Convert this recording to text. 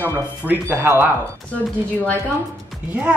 I'm gonna freak the hell out. So did you like them? Yeah.